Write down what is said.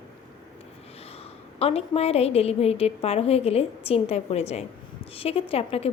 অনেক মায়েরাই delivery date পার হয়ে গেলে চিন্তায় পড়ে যায়। সেক্ষেত্রে আপনাকে